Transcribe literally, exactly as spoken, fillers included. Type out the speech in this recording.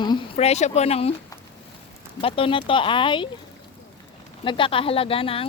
Presyo po ng bato na to ay nagkakahalaga ng